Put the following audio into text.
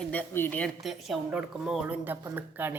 ഇത് വീഡിയോ എടുത്ത് സൗണ്ട് കൊടുക്കുമ്പോൾ ഓളും എന്റെ ഒപ്പം നിൽക്കുകയാണ്.